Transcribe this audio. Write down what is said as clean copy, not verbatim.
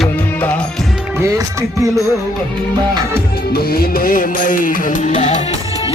ఉన్నా, ఏ స్థితిలో ఉన్నా, నేనేమై ఉన్నా.